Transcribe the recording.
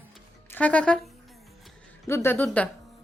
খা খা খা, দুধ দা, দুধ দা।